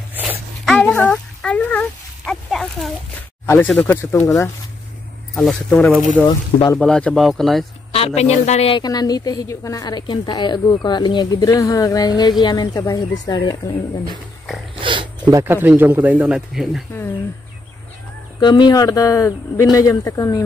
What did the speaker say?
ᱟᱞᱮ ᱥᱮᱫ ᱫᱚ ᱠᱷᱩᱵ ᱥᱤᱛᱩᱝ ᱠᱟᱫᱟ᱾ ᱟᱨ ᱱᱚᱣᱟ ᱥᱤᱛᱩᱝ ᱨᱮ ᱵᱟᱹᱵᱩ ᱫᱚ ᱵᱟᱞ ᱵᱟᱞᱟ ᱪᱟᱵᱟᱣ ᱠᱟᱱᱟᱭ᱾ ᱟᱨ ᱯᱮ ᱧᱮᱞ ᱫᱟᱲᱮᱭᱟᱭ ᱠᱟᱱᱟ, ᱱᱤᱛ ᱮ ᱦᱤᱡᱩᱜ ᱠᱟᱱᱟ ᱟᱨ ᱮᱠᱮᱱ ᱫᱟᱜ ᱮ ᱟᱹᱜᱩ ᱟᱠᱟᱫ ᱞᱤᱧᱟᱹ᱾ ᱜᱤᱫᱽᱨᱟᱹ ᱦᱚᱸ ᱨᱮᱸᱜᱮᱡ ᱜᱮᱭᱟ ᱢᱮᱱᱛᱮ ᱵᱟᱭ ᱦᱩᱫᱤᱥ ᱫᱟᱲᱮᱭᱟᱜ ᱠᱟᱱᱟ ᱩᱱᱟᱹᱜ ᱜᱟᱱ᱾ ᱫᱟᱠᱟ ᱛᱷᱚᱲᱤᱧ ᱡᱚᱢ ᱠᱮᱫᱟ ᱤᱧ ᱫᱚ, ᱚᱱᱟᱛᱮᱧ ᱦᱮᱡ ᱮᱱᱟ᱾ ᱦᱮᱸ᱾ ᱠᱟᱹᱢᱤ ᱦᱚᱲ ᱫᱚ ᱵᱤᱱᱟᱹ ᱡᱚᱢ ᱛᱮ ᱠᱟᱹᱢᱤ᱾